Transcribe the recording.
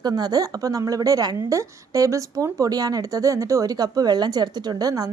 അപ്പോൾ നമ്മളിവിടെ 2 table spoon പൊടിയാണ് എടുത്തത്. എന്നിട്ട് 1 കപ്പ് വെള്ളം ചേർത്തിട്ടുണ്ട്.